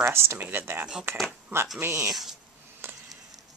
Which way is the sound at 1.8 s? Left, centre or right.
Right.